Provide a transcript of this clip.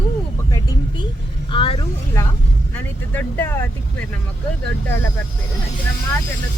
ಬೊಕ ಡಿಂಪಿ ಆರು ಇಲ್ಲ. ನಾನಿತ್ತು ದೊಡ್ಡ ತಿಕ್ವೇರ್ ನಮಕ್ ದೊಡ್ಡ ಎಲ್ಲ ಬರ್ಪೇರು. ಅಂಚ ನಮ್ಮ ಮಾತೆಲ್ಲ.